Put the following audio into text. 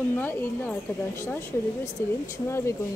Bunlar 50 arkadaşlar. Şöyle göstereyim. Çınar begonya.